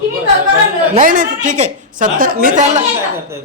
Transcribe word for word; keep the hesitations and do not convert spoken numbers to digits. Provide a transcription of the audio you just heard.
नाही नाही, ठीक आहे. सत्तर मी त्यांना काय करताय?